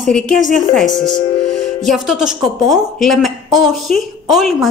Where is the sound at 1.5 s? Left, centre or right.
Left.